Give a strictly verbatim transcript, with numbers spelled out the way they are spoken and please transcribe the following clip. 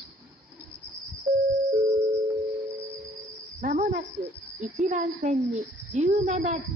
まもなくいちばん線にじゅうしちじ。